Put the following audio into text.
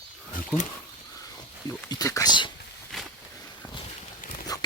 그리고 요 밑에까지. 이렇게.